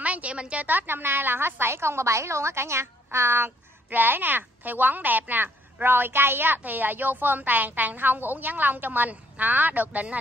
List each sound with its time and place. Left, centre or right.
0.0 s a woman's voice: right